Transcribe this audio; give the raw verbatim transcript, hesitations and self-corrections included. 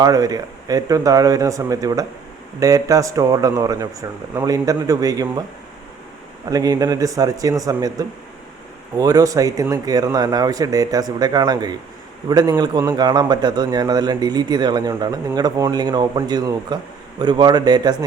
താഴെ വരിക. ഏറ്റവും താഴെ വരുന്ന സമയത്ത് ഇവിടെ ഡേറ്റ സ്റ്റോർഡ് എന്ന് പറഞ്ഞ ഓപ്ഷൻ ഉണ്ട്. നമ്മൾ ഇന്റർനെറ്റ് ഉപയോഗിക്കുമ്പോൾ അല്ലെങ്കിൽ ഇന്റർനെറ്റ് സെർച്ച് ചെയ്യുന്ന സമയത്തും ഓരോ സൈറ്റിൽ നിന്നും കയറുന്ന അനാവശ്യ ഡേറ്റാസ് ഇവിടെ കാണാൻ കഴിയും. ഇവിടെ നിങ്ങൾക്കൊന്നും കാണാൻ പറ്റാത്തത് ഞാനതെല്ലാം ഡിലീറ്റ് ചെയ്ത് കളഞ്ഞുകൊണ്ടാണ്. നിങ്ങളുടെ ഫോണിൽ ഇങ്ങനെ ഓപ്പൺ ചെയ്ത് നോക്കുക, ഒരുപാട് ഡേറ്റാസ്.